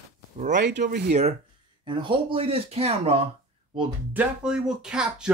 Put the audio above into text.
Right over here. And hopefully this camera will definitely capture.